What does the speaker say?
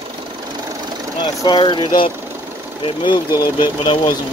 I fired it up. It moved a little bit, but I wasn't